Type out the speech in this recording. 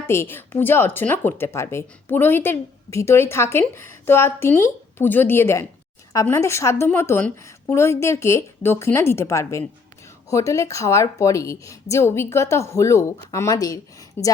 পূজা অর্চনা করতে পারবে। পুরোহিতের ভিতরেই থাকেন তো, আর তিনি পুজো দিয়ে দেন। আপনাদের সাধ্য মতন পুরোহিতদেরকে দক্ষিণা দিতে পারবেন। হোটেলে খাওয়ার পরে যে অভিজ্ঞতা হলো আমাদের।